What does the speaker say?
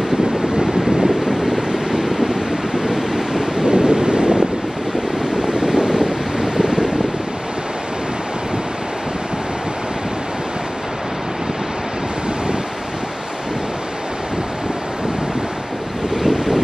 (no speech)